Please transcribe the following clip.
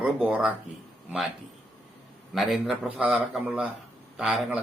ബോറാക്കി മാറ്റി. നരേന്ദ്രപ്രസാദ് അടക്കമുള്ള താരങ്ങളൊക്കെ.